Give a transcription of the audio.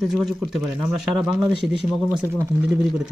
যোগাযোগ করতে পারেন। আমরা সারা বাংলাদেশে দেশি মাগুর মাছের পোনা হোম ডেলিভারি করে থাকি।